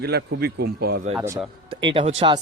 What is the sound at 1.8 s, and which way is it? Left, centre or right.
Speech, right.